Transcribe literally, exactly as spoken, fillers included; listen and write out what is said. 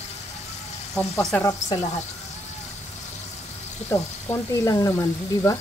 Pampasarap sa lahat. Ito, konti lang naman, di ba?